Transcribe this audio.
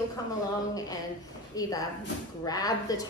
Come along and either grab the